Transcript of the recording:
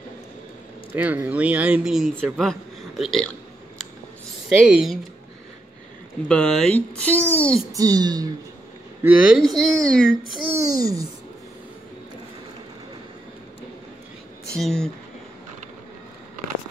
Apparently, I'm being saved by Cheese Dude. Right here, cheese. Team.